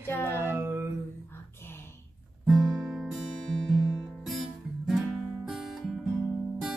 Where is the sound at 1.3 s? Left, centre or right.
Left.